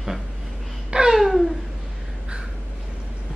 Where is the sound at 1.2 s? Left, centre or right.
Centre.